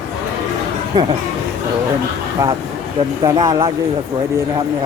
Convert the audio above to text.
โอ้โหภาพจะน่ารักดีจะสวยดีนะครับนี่